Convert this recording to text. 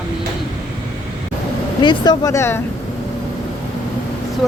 Lives over there.